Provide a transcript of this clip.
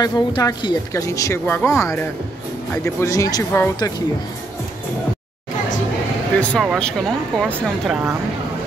Vai voltar aqui, é porque a gente chegou agora. Aí depois a gente volta aqui. Pessoal, acho que eu não posso entrar.